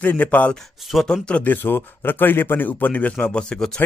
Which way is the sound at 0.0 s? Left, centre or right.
Left.